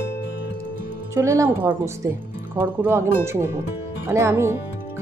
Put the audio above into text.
চলে এলাম ঘর মুছতে। ঘরগুলো আগে মুছে নেব। মানে আমি।